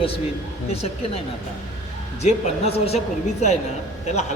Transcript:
बसवीन, ते शक्य नाही ना आता. जे 50 वर्षापूर्वीचं आहे ना त्याला.